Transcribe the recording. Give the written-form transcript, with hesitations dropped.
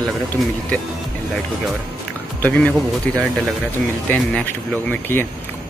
लग रहा है। तो मिलते, लाइट को क्या हो रहा है, तो अभी मेरे को बहुत ही ज़्यादा डर लग रहा है। तो मिलते हैं नेक्स्ट ब्लॉग में, ठीक है।